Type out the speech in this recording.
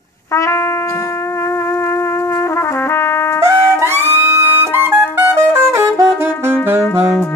(no speech)